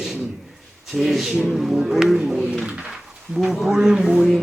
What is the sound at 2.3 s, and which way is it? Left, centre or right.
Speech, centre.